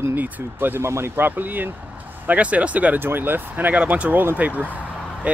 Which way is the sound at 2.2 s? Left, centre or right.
Right.